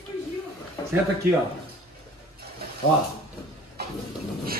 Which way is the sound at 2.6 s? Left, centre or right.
Right.